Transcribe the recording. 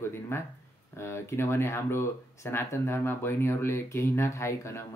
दिनमा, किनभने हाम्रो सनातन धर्ममा बहिनीहरूले केही नखाइकन।